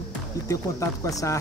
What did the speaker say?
E ter contato com essa arte.